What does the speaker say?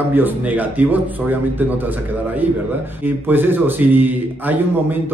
Cambios negativos, pues obviamente no te vas a quedar ahí, ¿verdad? Y pues eso, si hay un momento